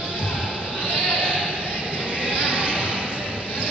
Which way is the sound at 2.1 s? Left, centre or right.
Right.